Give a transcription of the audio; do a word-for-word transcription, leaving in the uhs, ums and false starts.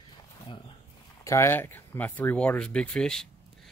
Uh, kayak, my Three Waters Big Fish.